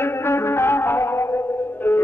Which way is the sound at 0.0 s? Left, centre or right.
Left.